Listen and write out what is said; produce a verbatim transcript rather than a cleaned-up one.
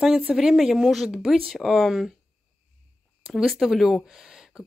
Останется время, я, может быть, эм, выставлю.